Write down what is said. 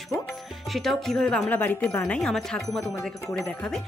সেটাও কিভাবে আমরা বাড়িতে বানাই আমার ঠাকুমা তোমাদেরকে করে দেখাবে।